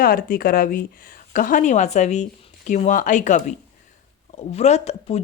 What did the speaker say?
आरती करावी, कहाणी वाचावी किंवा ऐकावी. व्रत.